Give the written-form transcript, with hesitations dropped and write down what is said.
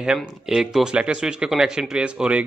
हैं, एक तो सिलेक्टर स्विच का कनेक्शन ट्रेस और एक।